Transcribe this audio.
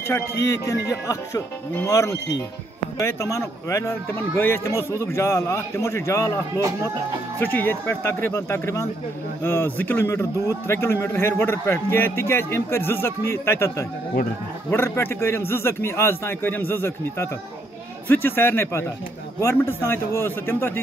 چھا ٹھیٖک کِنہٕ یہِ اکھ چھُ مارُن ٹھیٖک؟ تِمن گٔے أسۍ، تِمو سوٗزُکھ جال اکھ، تِمو چھُ جال اکھ لوگمُت، سُہ چھُ ییٚتہِ پٮ۪ٹھ تقریٖباً 2 کِلوٗمیٖٹر دوٗر، 3 کِلوٗمیٖٹر ہیٚرِ وُڈٕر پٮ۪ٹھ۔ تِکیٛازِ أمۍ کٔرۍ زٕ زخمی تَتٮ۪تھ تہِ۔ وُڈٕر پٮ۪ٹھ تہِ کٔرۍ أمۍ زٕ زخمی، آز تام کٔرۍ أمۍ زٕ زخمی تَتٮ۪تھ۔ سُہ تہِ چھِ سارنٕے پَتہ۔ گورمٮ۪نٛٹَس تام تہِ ووت سُہ، تَمہِ دۄہ۔